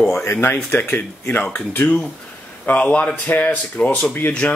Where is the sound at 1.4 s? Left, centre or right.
Left.